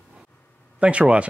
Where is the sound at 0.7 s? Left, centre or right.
Right.